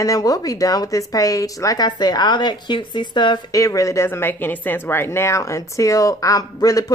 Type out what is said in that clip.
And then we'll be done with this page. Like I said, all that cutesy stuff, it really doesn't make any sense right now until I'm really